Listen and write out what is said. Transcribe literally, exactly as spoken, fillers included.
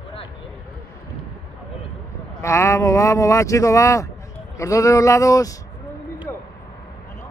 Vamos, vamos, va, chicos, va. Los dos de los lados.